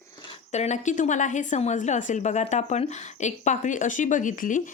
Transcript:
तर नक्की तुम्हाला हे समजलं असेल. बघा, आता आपण एक पाकळी अशी बघितली.